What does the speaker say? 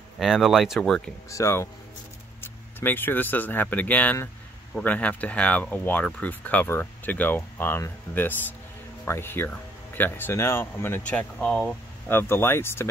And the lights are working. So to make sure this doesn't happen again, we're going to have to have a waterproof cover to go on this right here. Okay, so now I'm going to check all of the lights to